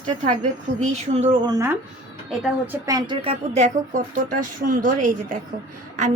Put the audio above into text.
থাকবে খুবই সুন্দর ওড়না। এটা হচ্ছে প্যান্টের কাপড়, দেখো কতটা সুন্দর। এই যে দেখো, আমি।